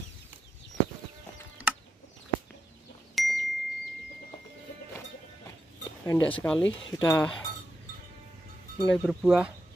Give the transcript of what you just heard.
Pendek sekali, sudah mulai berbuah.